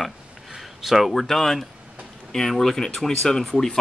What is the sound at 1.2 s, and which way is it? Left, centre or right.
Speech, centre.